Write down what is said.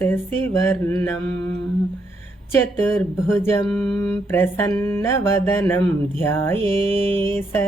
శశివర్ణం చతుర్భుజం ప్రసన్నవదనం ధ్యాయే.